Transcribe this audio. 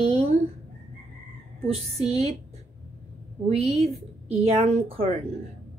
Pusit with young corn.